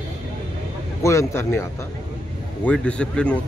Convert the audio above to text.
कोई अंतर नहीं आता, वही डिसिप्लिन होता।